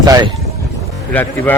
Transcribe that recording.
Sai, ratibar.